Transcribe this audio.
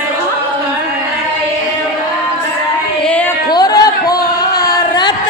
એ ખોરો.